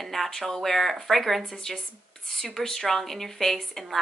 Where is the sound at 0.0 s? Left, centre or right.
Centre.